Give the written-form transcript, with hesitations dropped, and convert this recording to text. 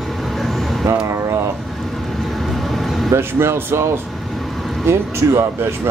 Our bechamel sauce into our bechamel.